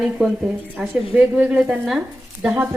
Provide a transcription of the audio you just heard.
कोणते, असे वेगवेगळे त्यांना 10.